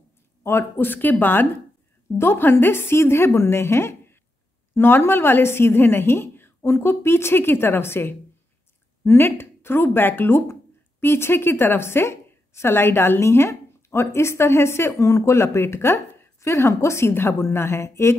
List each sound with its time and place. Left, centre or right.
0.4 s a woman's voice: left